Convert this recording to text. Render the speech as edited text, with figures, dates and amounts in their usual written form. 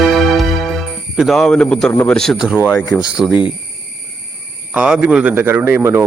പിതാവിനും പുത്രനും പരിശുദ്ധ റൂഹായ്ക്കും സ്തുതി. ആദ്യം മുതൽ തന്റെ കരുണയും.